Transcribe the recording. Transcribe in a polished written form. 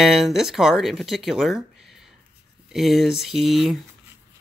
And this card in particular is he